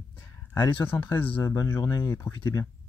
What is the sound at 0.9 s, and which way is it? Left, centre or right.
Speech, left.